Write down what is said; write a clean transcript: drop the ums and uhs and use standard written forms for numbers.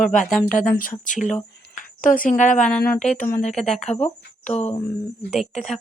বাদাম টাদাম সব ছিল। তো সিঙ্গারা বানানোটাই তোমাদেরকে দেখাবো, তো দেখতে থাকো।